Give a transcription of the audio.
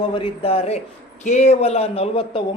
ಅವರಿದ್ದಾರೆ. ಕೇವಲ 49.